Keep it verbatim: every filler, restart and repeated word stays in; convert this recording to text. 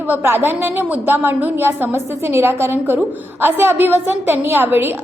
व प्राधान्याने मुद्दा मांडून या समस्येचे निराकरण करू, असे अभिवचन त्यांनी यावेळी.